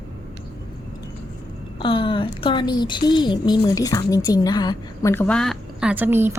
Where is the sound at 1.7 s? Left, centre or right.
Left; by 6.4 s centre.